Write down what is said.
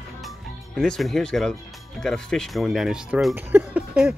And this one here's got a fish going down his throat.